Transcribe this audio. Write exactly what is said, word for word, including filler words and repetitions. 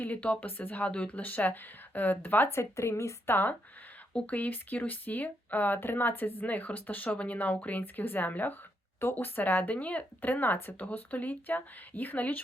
Літописи згадують лише двадцять три міста у Київській Русі, тринадцять з них розташовані на українських землях, то у середині тринадцятого століття їх налічувалося.